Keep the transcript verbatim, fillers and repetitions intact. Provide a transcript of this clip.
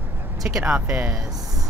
Ticket office.